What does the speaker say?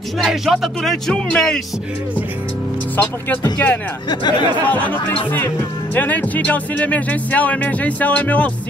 No RJ durante um mês. Só porque tu quer, né? Porque tu falou no princípio. Eu nem tive auxílio emergencial, emergencial é meu auxílio.